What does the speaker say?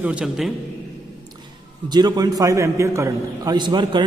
की ओर चलते हैं। 0.5 एम्पियर करंट, और इस बार करंट।